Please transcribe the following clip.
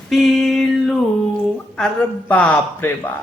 पिल्लू, अरे बाप रे बाप.